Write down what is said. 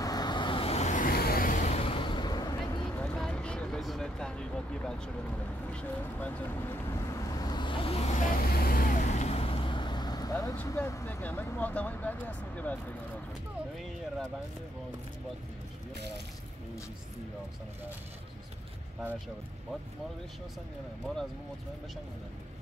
اگه یکی بد می‌شه بدون تحقیقات یه بچه به ما بده؟ می‌شه منطقیه؟ اگه یکی بد بگه. برای چی بد بگم؟ مگه ما آدمای بدی هستیم که بد بگن راجع؟ ببین، یه روند قانونی باید پیش یه روزیستی یا مثلا در چیز پرش باید ما رو بشناسن یا نه، ما رو از ما مطمئن بشن یا نه.